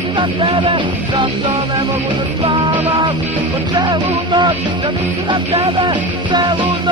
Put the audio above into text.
Na tebe, zato ne mogu da spavam po celu noć, da mislim na tebe, celu noć.